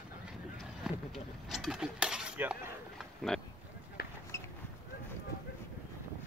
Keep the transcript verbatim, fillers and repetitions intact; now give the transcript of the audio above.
Yep. Nice.